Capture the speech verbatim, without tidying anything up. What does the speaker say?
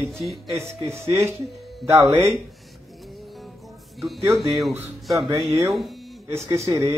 Te esqueceste da lei do teu Deus, também eu esquecerei.